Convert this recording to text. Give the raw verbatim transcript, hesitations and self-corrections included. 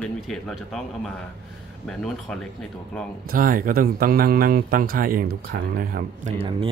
เลนส์ vintage เราจะต้องเอามา manual correct ในตัวกล้อง ใช่ก็ต้องต้องนั่งนั่งตั้งค่าเองทุกครั้งนะครับ ดังนั้นเนี่ย